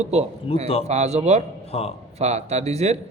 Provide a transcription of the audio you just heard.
তো। নুত। ফা জবর ফা। ফা, তা দুইজের।